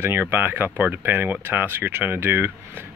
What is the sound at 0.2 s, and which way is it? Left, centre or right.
Speech, right.